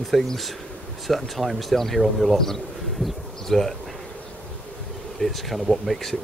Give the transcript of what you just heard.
Things, certain times down here on the allotment that it's kind of what makes it